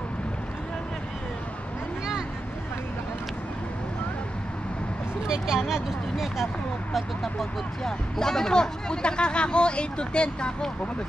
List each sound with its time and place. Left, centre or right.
5.2 s speech: centre
7.3 s speech: centre